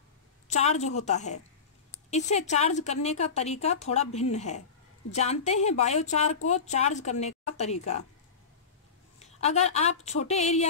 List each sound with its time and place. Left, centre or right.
0.5 s a woman's voice: centre
9.2 s a woman's voice: centre